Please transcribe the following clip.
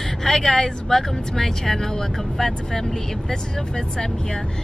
Hi guys, welcome to my channel. Welcome back to family. If this is your first time here,